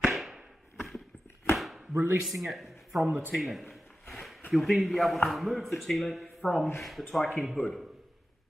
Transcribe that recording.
Releasing it from the T-link. You'll then be able to remove the T-link from the Taiken hood.